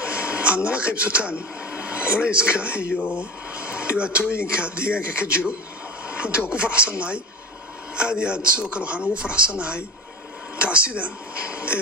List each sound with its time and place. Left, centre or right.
0.0 s a sound: right
0.7 s speech: right
6.0 s a sound: right
6.5 s speech: right
7.9 s speech: centre
11.0 s speech: right